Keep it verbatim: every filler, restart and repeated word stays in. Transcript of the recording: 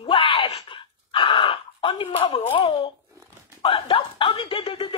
Wife. Ah, only my oh. That only day, day, day,